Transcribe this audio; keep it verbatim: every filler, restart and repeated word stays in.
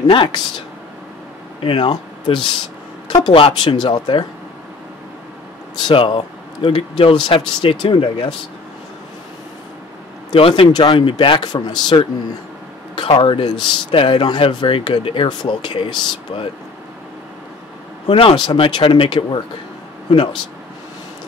Next. You know, there's a couple options out there. So you'll, you'll just have to stay tuned, I guess. The only thing drawing me back from a certain card is that I don't have a very good airflow case, but who knows? I might try to make it work. Who knows?